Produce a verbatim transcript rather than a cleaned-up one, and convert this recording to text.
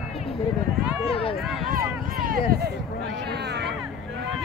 Get it, baby. Get it, baby. Yes.